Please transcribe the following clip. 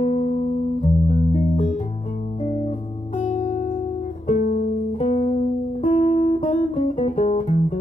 (no speech)